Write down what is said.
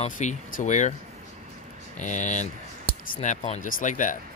Comfy to wear and snap on just like that.